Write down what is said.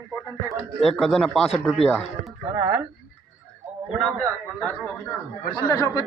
1065 રૂપિયા. 1500.